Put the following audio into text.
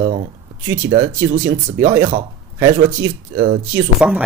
具体的技术性指标也好，还是说技术方法。